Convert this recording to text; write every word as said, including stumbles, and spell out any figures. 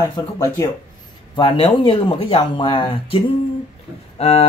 Phân khúc bảy triệu. Và nếu như mà cái dòng mà chín. À,